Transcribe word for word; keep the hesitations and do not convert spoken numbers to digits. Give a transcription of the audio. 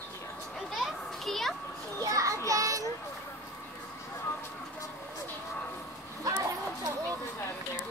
And this Kia? Kia again.